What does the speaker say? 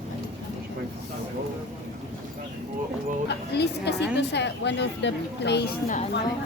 List kasi ito sa one of the place na ano.